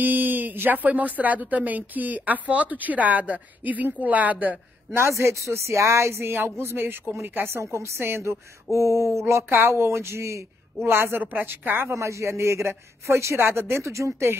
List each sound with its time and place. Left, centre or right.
0.0 s speech: right
4.9 s speech: right
10.8 s a woman's voice: right
11.9 s speech: right